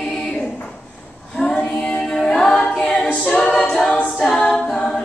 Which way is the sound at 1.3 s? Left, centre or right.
Centre.